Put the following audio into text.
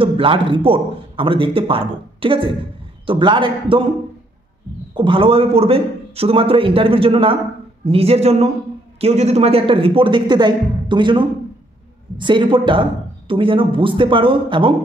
Blood report আমরা দেখতে পারবো, ঠিক আছে? তো ব্লাড একদম খুব ভালোভাবে পড়বে, শুধুমাত্র ইন্টারভিউর জন্য না, নিজের জন্য। কেউ যদি তোমাকে একটা রিপোর্ট দেখতে দেয়, তুমি যেন সেই রিপোর্টটা তুমি যেন বুঝতে পারো এবং